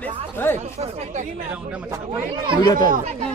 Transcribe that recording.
Video.